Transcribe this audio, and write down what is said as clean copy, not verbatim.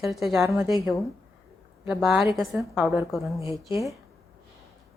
मिक्सरच्या जारमध्ये घेऊन त्याला बारीक असं पावडर करून घ्यायची आहे.